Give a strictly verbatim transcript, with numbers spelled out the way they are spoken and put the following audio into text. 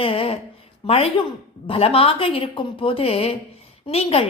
மழையும் பலமாக இருக்கும் போது நீங்கள்.